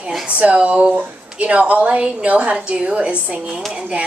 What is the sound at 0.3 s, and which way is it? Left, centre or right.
A woman's voice, right.